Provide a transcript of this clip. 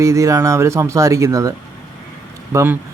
രീതിയിലാണ് അവർ സംസാരിക്കുന്നത്. അപ്പം.